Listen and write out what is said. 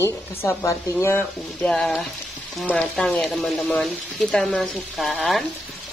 Sepertinya udah matang ya teman-teman. Kita masukkan.